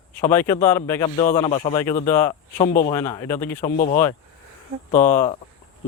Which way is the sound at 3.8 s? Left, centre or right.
Centre.